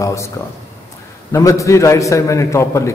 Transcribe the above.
उसका। Number 3 right side मैंने top पर।